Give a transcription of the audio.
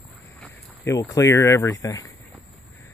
It will clear everything.